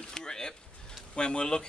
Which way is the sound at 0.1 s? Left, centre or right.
Centre.